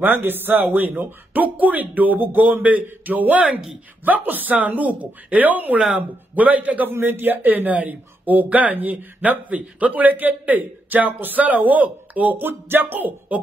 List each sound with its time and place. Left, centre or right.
0.0 s a man's voice: right
6.9 s speech: right
12.4 s speech: right